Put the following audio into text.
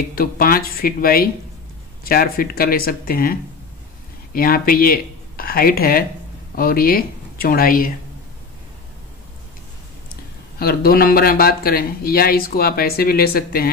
एक तो 5 feet by 4 feet का ले सकते हैं। यहाँ पे ये हाइट है और ये चौड़ाई है। अगर 2 नंबर में बात करें, या इसको आप ऐसे भी ले सकते हैं।